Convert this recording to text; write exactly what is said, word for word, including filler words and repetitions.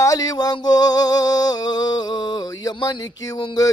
தாலி வாங்கோ எம்மா நிக்கி உங்க.